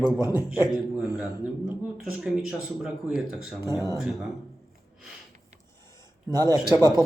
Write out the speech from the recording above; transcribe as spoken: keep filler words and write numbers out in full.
Był pan. Że nie byłem radnym, no bo troszkę mi czasu brakuje, tak samo nie Tak. ukrywam. No ale jak trzeba.